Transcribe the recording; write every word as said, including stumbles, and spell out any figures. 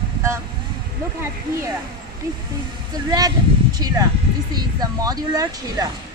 Um, look at here. This is the red trailer. This is the modular trailer.